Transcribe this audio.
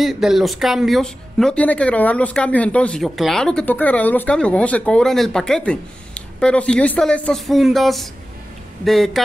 De los cambios, no tiene que graduar los cambios entonces. Yo, claro que toca graduar los cambios, cómo se cobra en el paquete. Pero si yo instalé estas fundas de